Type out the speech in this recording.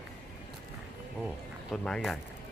โอ้ ต้นไม้ใหญ่